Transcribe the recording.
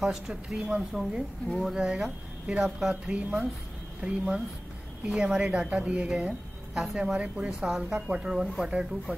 First 3 months होंगे वो हो जाएगा, फिर आपका 3 मंथ्स 3 मंथ्स, ये हमारे डाटा दिए गए हैं। ऐसे हमारे पूरे साल का क्वार्टर 1, क्वार्टर 2,